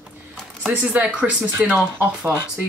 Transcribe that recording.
So this is their Christmas dinner offer. So you